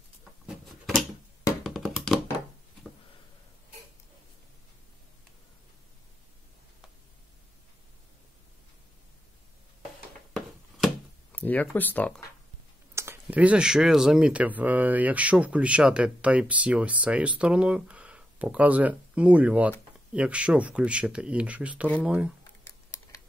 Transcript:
Якось так. Дивіться, що я замітив. Якщо включати Type-C ось цією стороною, показує 0 Вт. Якщо включити іншою стороною,